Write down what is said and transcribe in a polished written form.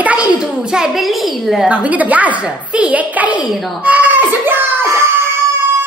Dai tu, cioè, è bellillo. Ma quindi ti piace? Sì, è carino. Ci piace!